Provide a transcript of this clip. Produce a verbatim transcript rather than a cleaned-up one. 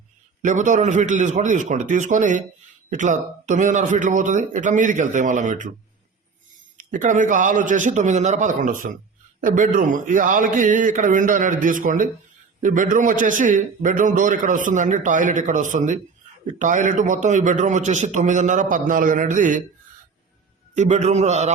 లేకపోతే రెండు ఫీట్లు తీసుకోండి తీసుకోండి తీసుకొని ఇట్లా తొమ్మిదిన్నర ఫీట్లు పోతుంది. ఇట్లా మీదికి వెళ్తాయి మళ్ళీ మెట్లు. ఇక్కడ మీకు హాల్ వచ్చేసి తొమ్మిదిన్నర పదకొండు వస్తుంది. ఈ బెడ్రూమ్, ఈ హాల్కి ఇక్కడ విండో అనేది తీసుకోండి. ఈ బెడ్రూమ్ వచ్చేసి బెడ్రూమ్ డోర్ ఇక్కడ వస్తుందండి. టాయిలెట్ ఇక్కడ వస్తుంది. ఈ టాయిలెట్ మొత్తం ఈ బెడ్రూమ్ వచ్చేసి తొమ్మిదిన్నర పద్నాలుగు అనేది ఈ బెడ్రూమ్.